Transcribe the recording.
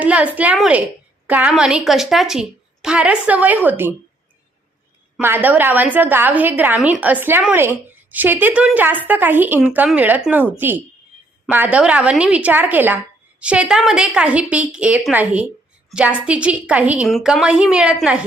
असल्यामुळे काम आणि कष्टाची फारच सवय होती. माधवरावांचं गाव हे ग्रामीण असल्यामुळे शेतीतून जास्त काही इन्कम मिळत नव्हती. माधवरावांनी विचार केला, शेतामध्ये काही पीक येत नाही, जास्तीची काही इन्कमही मिळत नाही.